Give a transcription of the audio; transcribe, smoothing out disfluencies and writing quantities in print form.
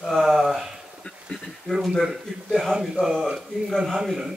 여러분들 입대하면, 임관하면은.